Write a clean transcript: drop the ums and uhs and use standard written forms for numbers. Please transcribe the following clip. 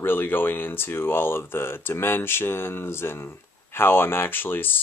Really going into all of the dimensions and how I'm actually